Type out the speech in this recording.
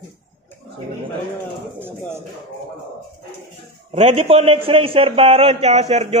Ready po next race, Sir Baron tsaka Sir Joe.